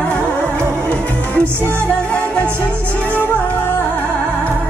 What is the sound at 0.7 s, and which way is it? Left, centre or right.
Music, centre.